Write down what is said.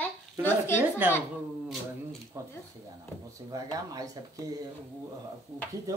Meus 500 Não, não enquanto você ganhar, não. Você vai ganhar mais, é porque o que deu.